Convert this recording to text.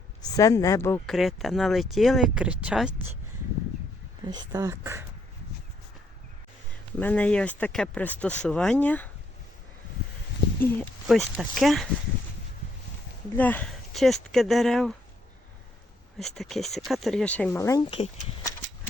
Все небо вкрите. Налетіли, кричать. Ось так. У мене є ось таке пристосування. І ось таке для чистки дерев. Ось такий секатор, є ще й маленький.